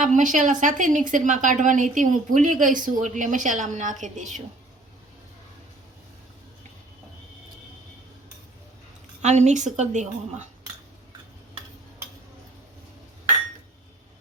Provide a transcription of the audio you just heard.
મસાલા સાથે જ મિક્સરમાં કાઢવાની હતી, હું ભૂલી ગઈ છું, એટલે મસાલામાં નાખી દઈશું. આને મિક્સ કરી દેવામાં.